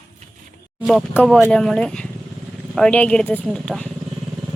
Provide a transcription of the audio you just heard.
Bouquet പോലെ നമ്മൾ റെഡിയാക്കി എടുത്തിട്ടുണ്ട് കേട്ടോ.